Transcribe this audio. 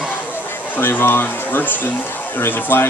Trayvon Richardson. There is a flag.